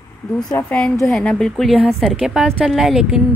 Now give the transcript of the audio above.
दूसरा फ़ैन जो है ना बिल्कुल यहाँ सर के पास चल रहा है, लेकिन।